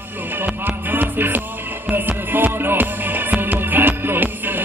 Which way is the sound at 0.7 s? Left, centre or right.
Right.